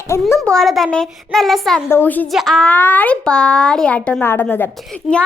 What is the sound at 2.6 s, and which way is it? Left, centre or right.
Speech, left.